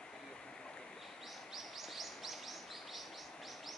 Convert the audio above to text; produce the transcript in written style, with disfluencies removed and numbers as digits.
(no speech)